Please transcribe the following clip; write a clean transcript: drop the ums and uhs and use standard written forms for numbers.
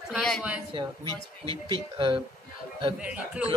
Class one. Yeah, we pick a Very close.